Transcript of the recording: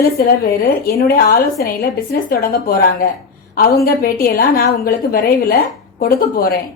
சில பேர் என்னுடைய ஆலோசனையில பிசினஸ் தொடங்க போறாங்க. அவங்க பேட்டியெல்லாம் நான் உங்களுக்கு விரைவில் கொடுக்க போறேன்.